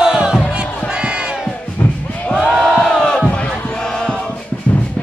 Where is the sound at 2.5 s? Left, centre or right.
Centre.